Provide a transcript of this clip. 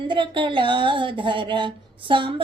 చంద్రకళాధర సాంబ.